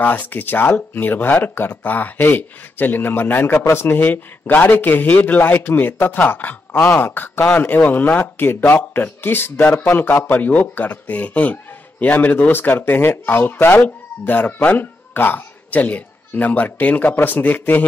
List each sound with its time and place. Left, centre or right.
0.0 s a man's voice: left